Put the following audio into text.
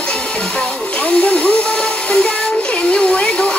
To and fro. Can you move 'em up and down? Can you wiggle?